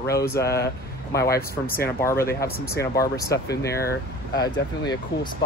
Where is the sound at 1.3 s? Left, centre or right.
Left.